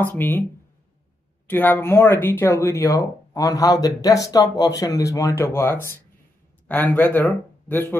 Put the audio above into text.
Asked me to have a more detailed video on how the desktop option in this monitor works and whether this